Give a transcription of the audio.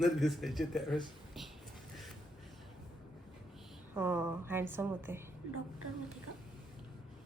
दिसायचे त्यावेळेस. हो, हँडसम होते. डॉक्टर होते का?